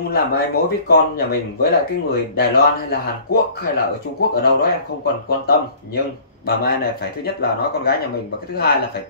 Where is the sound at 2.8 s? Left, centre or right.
Left.